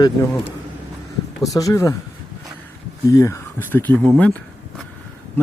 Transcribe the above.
Переднього пасажира є ось такий момент.